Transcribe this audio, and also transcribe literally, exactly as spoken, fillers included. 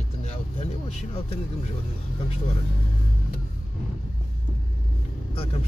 عاوتاني واش عاوتاني المجهود كنمشطو.